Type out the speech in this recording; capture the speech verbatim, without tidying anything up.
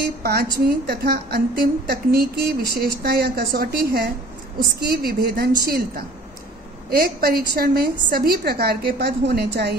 पांचवी तथा अंतिम तकनीकी विशेषता या कसौटी है उसकी विभेदनशीलता। एक परीक्षण में सभी प्रकार के पद होने चाहिए।